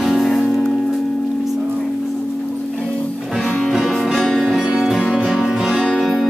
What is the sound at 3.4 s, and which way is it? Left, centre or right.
Music, centre.